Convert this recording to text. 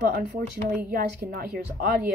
But unfortunately, you guys cannot hear his audio.